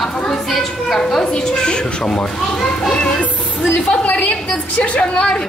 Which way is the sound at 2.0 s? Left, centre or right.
Centre.